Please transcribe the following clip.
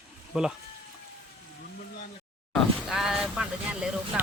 बोला. काय पांढरे आणले रोप.